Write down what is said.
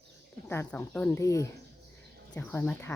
ต้นตาลสองต้นที่ จะคอยมาถ่าย